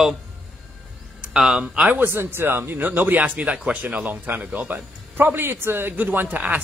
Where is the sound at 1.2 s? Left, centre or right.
Centre.